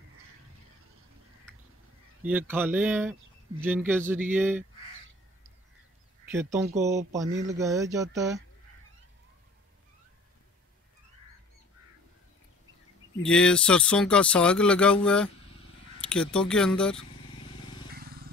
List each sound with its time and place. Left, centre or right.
2.2 s speech: centre
6.3 s speech: centre
13.2 s speech: centre
17.9 s vehicle: right